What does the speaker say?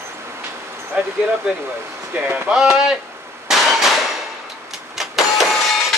I had to get up anyways. Stand by.